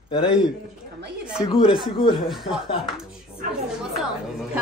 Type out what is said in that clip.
Pera aí. Calma aí, né? Segura, segura. Ó, emoção.